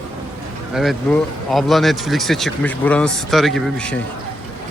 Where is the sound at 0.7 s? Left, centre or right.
Centre.